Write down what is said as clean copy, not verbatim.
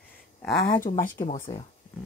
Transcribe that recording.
아주 맛있게 먹었어요.